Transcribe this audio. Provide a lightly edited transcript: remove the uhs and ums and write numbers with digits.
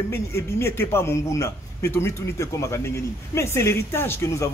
Pembeni ebimi ekepa monguna, mais tomituni te ekomaka ndenge nini. Mais c'est l'héritage que nous avons.